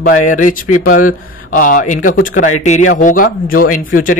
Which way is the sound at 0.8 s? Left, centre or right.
Left.